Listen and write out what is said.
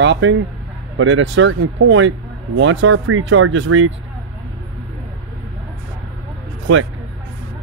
Dropping, but at a certain point, once our precharge is reached, click.